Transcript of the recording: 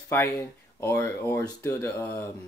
Fighting or still the